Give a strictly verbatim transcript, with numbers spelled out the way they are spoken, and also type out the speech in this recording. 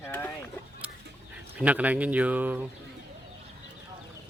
ใช่ พี่น้องกำลังกินอยู่